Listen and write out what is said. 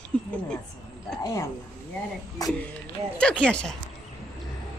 Yine sonunda. Ey Allah'ım yarabbim. Çok yaşa.